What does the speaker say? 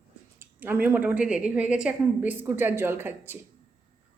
আমিও মোটামুটি রেডি হয়ে গেছি, এখন বিস্কুট আর জল খাচ্ছি।